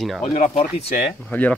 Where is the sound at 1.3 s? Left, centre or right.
Left.